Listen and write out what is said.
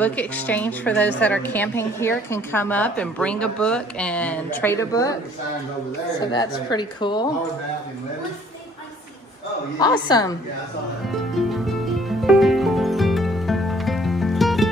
Book exchange for those that are camping here can come up and bring a book and trade a book. So that's pretty cool. Awesome.